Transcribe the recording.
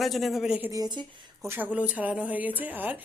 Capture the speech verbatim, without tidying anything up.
জন্য এভাবে রেখে দিয়েছি, খোসাগুলোও ছাড়ানো হয়ে গেছে। আর।